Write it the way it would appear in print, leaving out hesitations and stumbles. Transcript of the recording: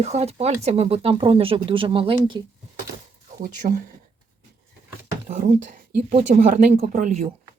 Пихать пальцями, бо там проміжок дуже маленький. Хочу ґрунт. І потім гарненько пролью.